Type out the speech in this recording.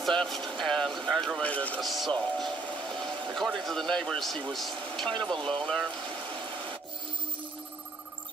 Theft and aggravated assault. According to the neighbors, he was kind of a loner.